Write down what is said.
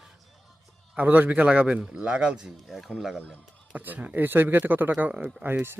আরো 10 বিঘা লাগাবেন? লাগালছি, এখন লাগালাম। আচ্ছা, এই 6 বিঘাতে কত টাকা আয় হয়েছে?